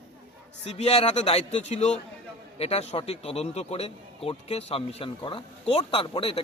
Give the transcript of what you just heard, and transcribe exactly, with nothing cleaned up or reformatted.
সিবিআইয়ের হাতে দায়িত্ব ছিল এটা সঠিক তদন্ত করে কোর্টকে সাবমিশন করা, কোর্ট তারপরে এটা।